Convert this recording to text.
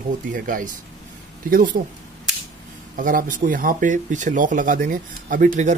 होती है गाइस। ठीक है दोस्तों, अगर आप इसको यहाँ पे पीछे लॉक लगा देंगे, अभी ट्रिगर।